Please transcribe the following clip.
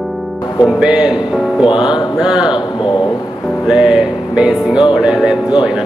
ผมเป็นหัวหน้าหมองและ main singer และแรปด้วยนะ